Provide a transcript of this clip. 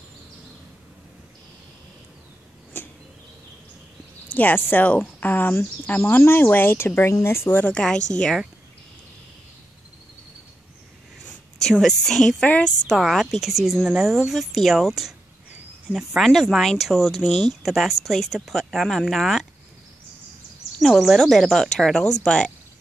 Yeah, so I'm on my way to bring this little guy here to a safer spot because he was in the middle of a field. And a friend of mine told me the best place to put them. I'm not, I know a little bit about turtles, but